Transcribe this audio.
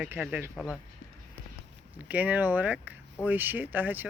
Heykelleri falan. Genel olarak o işi daha çok.